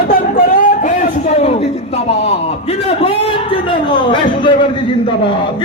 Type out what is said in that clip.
খতম করো। এই সুজয় ব্যানার্জি জিন্দাবাদ। জিন্দাবাদ, জিন্দাবাদ। এই সুজয় ব্যানার্জি জিন্দাবাদ।